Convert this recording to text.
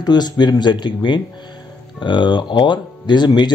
To the superior mesenteric vein, or there is a major